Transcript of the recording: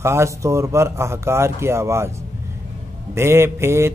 ख़ास तौर पर अहकार की आवाज़। भे, फे,